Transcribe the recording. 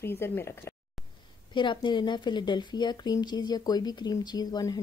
Freezer में रख रहा है। फिर आपने लेना है Philadelphia cream cheese या कोई भी क्रीम चीज़।